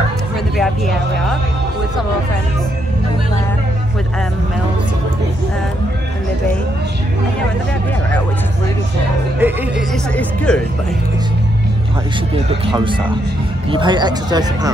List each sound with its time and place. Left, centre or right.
9.4 s speech: centre
12.4 s speech: centre